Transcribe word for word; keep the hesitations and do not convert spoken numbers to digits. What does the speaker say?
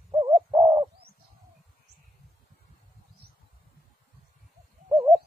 (no speech)